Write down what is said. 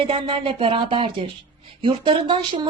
Edenlerle beraberdir. Yurtlarından.